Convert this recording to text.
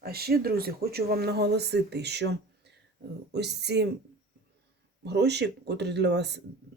А ще, друзі, хочу вам наголосити, що ось ці гроші, котрі для вас.